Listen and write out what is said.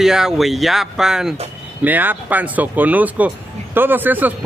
Hueyapan, Meapan, Soconusco, todos esos